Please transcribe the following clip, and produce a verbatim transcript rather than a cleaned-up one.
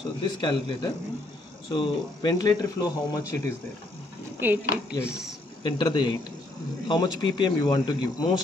So this calculator, so ventilatory flow, how much it is there? Eight liters. Eight. Enter the eight. How much P P M you want to give? Most.